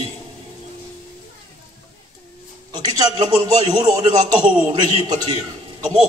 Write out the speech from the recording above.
Ka kichatna mun uva i huhdoh dinga ka hou nahi Pathen. Ka mo.